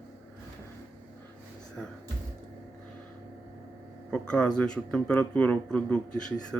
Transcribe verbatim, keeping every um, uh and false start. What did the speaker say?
Все. Показує, що температура в продукті шістдесят.